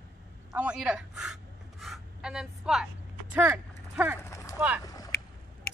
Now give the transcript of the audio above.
I want you to, and then squat, turn, turn, squat.